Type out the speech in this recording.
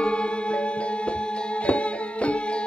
(no speech)